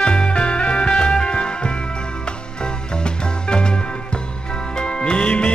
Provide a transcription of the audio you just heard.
Mimi.